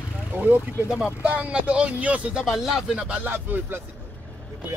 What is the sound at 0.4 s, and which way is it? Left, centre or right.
Speech, right.